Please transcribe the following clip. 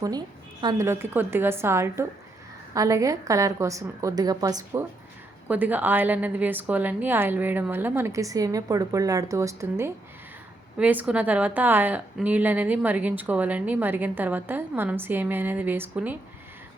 అందులోకి కొద్దిగా సాల్ట్, అలాగే కలర్ కోసం కొద్దిగా పసుపు, కొద్దిగా ఆయిల్ అనేది వేసుకోవాలండి. ఆయిల్ వేయడం వల్ల మనకి సేమియా పొడి పొడిలాడుతూ వస్తుంది. వేసుకున్న తర్వాత నీళ్ళు అనేది మరిగించుకోవాలండి. మరిగిన తర్వాత మనం సేమియా అనేది వేసుకుని.